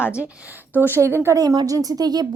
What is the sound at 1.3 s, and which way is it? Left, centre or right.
Speech, right.